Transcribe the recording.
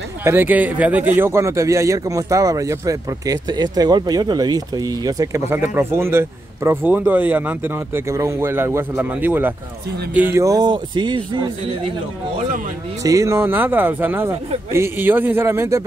Fíjate que yo cuando te vi ayer cómo estaba, yo, porque este golpe yo te lo he visto y yo sé que es bastante profundo, profundo y antes no te quebró el hueso, la mandíbula. Sí, y yo, sí. Se le dislocó la mandíbula. Sí, no, nada, o sea, nada. Y yo sinceramente.